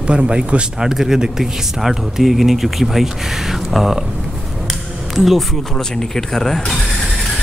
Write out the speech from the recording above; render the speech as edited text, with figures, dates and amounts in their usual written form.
पर बाइक को स्टार्ट करके देखते हैं कि स्टार्ट होती है कि नहीं, क्योंकि भाई लो फ्यूल थोड़ा सा इंडिकेट कर रहा है।